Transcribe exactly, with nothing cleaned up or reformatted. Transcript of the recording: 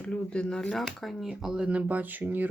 Люди налякані, але не бачу ні.